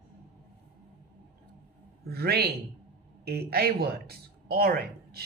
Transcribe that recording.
Rain, AI words, orange.